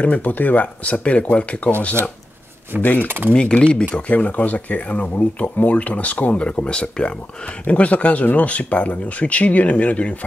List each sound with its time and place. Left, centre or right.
0.0 s speech: left
2.8 s speech: left
3.1 s speech: right
3.3 s speech: left
4.1 s speech: left